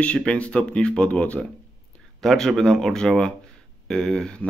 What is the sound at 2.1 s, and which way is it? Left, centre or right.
Speech, centre.